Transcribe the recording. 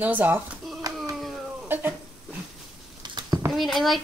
Those off. I mean, I like.